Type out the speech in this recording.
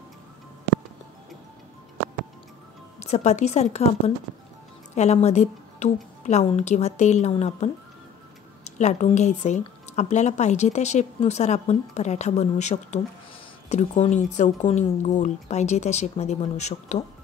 चपातीसारखं आपण याला मध्ये तूप लावून किंवा तेल लावून आपण लाटून घ्यायचं आहे. आपल्याला पाहिजे त्या शेपनुसार आपण पराठा बनवू शकतो. त्रिकोणी, चौकोनी, गोल पाहिजे त्या शेपमध्ये बनवू शकतो.